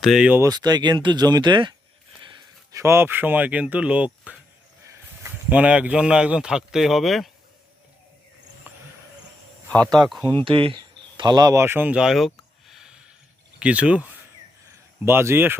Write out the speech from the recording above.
তো এই অবস্থায় কিন্তু জমিতে সব সময় কিন্তু লোক মানে একজন না একজন থাকতেই হবে। হাতা খুন্তি থালা বাসন যাই হোক কিছু বাজিয়ে।